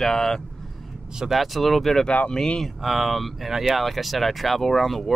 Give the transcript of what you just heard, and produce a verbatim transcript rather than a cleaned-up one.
Uh, so that's a little bit about me. Um, and I, yeah, like I said, I travel around the world.